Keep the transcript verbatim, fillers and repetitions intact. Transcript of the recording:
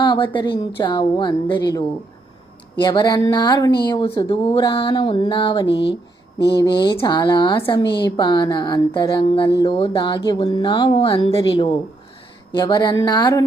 అవతరించావు అందరిలో. ఎవరన్నారు నీవు సుదూరాన ఉన్నావని? నీవే చాలా సమీపాన అంతరంగంలో దాగి ఉన్నావు అందరిలో. ఎవరన్నారు?